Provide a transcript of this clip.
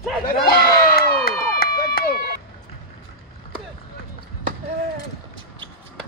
Let's go! Let's go!